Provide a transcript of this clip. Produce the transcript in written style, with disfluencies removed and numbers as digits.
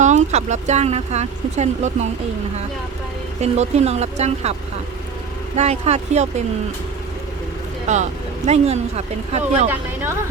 น้องขับรับจ้างนะคะ ไม่ใช่รถน้องเองนะคะ เป็นรถที่น้องรับจ้างขับค่ะ ได้ค่าเที่ยวเป็น ได้เงินค่ะ เป็นค่าเที่ยว จากไหนเนาะ